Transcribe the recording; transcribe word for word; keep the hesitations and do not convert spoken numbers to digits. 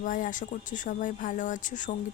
সবাই আশা করছি সবাই ভালো আছো। সঙ্গীত।